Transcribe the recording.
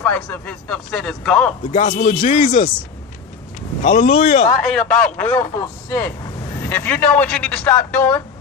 Of sin is gone. The gospel of Jesus. Hallelujah. God ain't about willful sin. If you know what you need to stop doing,